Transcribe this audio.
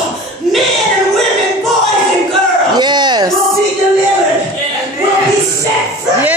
Men and women, boys and girls, Yes. will be delivered, will be set free.